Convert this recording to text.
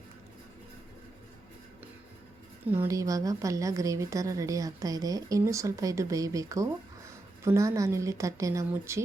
ನೋಡಿ, ಇವಾಗ ಪಲ್ಯ ಗ್ರೇವಿ ಥರ ರೆಡಿ ಆಗ್ತಾಯಿದೆ. ಇನ್ನೂ ಸ್ವಲ್ಪ ಇದು ಬೇಯಬೇಕು. ಪುನಃ ನಾನಿಲ್ಲಿ ತಟ್ಟೆನ ಮುಚ್ಚಿ.